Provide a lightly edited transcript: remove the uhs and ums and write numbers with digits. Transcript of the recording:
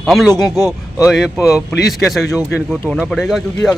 हम लोगों को ये पुलिस के सहयोग इनको तोड़ना पड़ेगा, क्योंकि।